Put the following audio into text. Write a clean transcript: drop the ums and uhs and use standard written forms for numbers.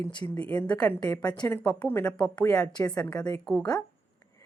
ఎందుకంటే పచ్చెనగపప్పు మినపప్పు యాడ్ చేశాను కదా ఎక్కువగా.